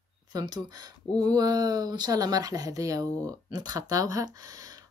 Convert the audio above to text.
فهمتوا؟ وان شاء الله المرحلة هذيا ونتخطاوها.